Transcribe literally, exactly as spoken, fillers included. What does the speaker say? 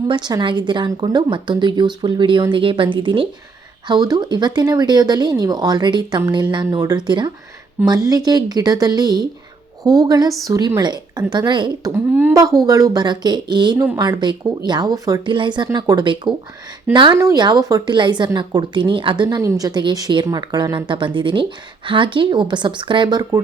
ತುಂಬ ಚೆನ್ನಾಗಿದ್ದೀರಾ ಅಂದ್ಕೊಂಡು ಮತ್ತೊಂದು ಯೂಸ್ಫುಲ್ ವಿಡಿಯೋಂದಿಗೆ ಬಂದಿದ್ದೀನಿ. ಹೌದು, ಇವತ್ತಿನ ವಿಡಿಯೋದಲ್ಲಿ ನೀವು ಆಲ್ರೆಡಿ ತಮ್ನೇಲ್ನ ನೋಡಿರ್ತೀರ. ಮಲ್ಲಿಗೆ ಗಿಡದಲ್ಲಿ ಹೂಗಳ ಸುರಿಮಳೆ ಅಂತಂದರೆ ತುಂಬ ಹೂಗಳು ಬರೋಕ್ಕೆ ಏನು ಮಾಡಬೇಕು, ಯಾವ ಫರ್ಟಿಲೈಸರ್ನ ಕೊಡಬೇಕು, ನಾನು ಯಾವ ಫರ್ಟಿಲೈಸರ್ನ ಕೊಡ್ತೀನಿ ಅದನ್ನು ನಿಮ್ಮ ಜೊತೆಗೆ ಶೇರ್ ಮಾಡ್ಕೊಳ್ಳೋಣ ಅಂತ ಬಂದಿದ್ದೀನಿ. ಹಾಗೆ ಒಬ್ಬ ಸಬ್ಸ್ಕ್ರೈಬರ್ ಕೂಡ.